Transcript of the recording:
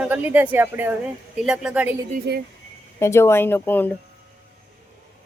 કરી લીધા છે આપણે, હવે તિલક લગાડી લીધું છે. ને જો અહીંનો કુંડ.